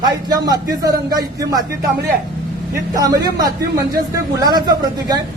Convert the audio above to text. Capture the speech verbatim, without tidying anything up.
हा इथल्या मातीचा रंग आहे. इथली माती तांबडी आहे. ही तांबडी माती म्हणजेच ते गुलालाचं प्रतीक आहे.